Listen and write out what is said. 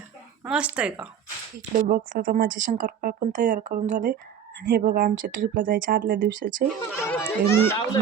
मस्त आहे का? इकडे बघता तर माझे शंकरपाळ्या पण तयार करून झाले. आणि हे बघा, आमच्या ट्रिपला जायच्या आदल्या दिवसाचे. मी.